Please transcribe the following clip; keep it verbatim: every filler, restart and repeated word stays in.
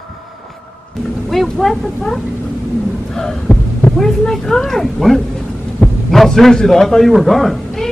Wait, what the fuck? Where's my car? What? No, seriously though, I thought you were gone.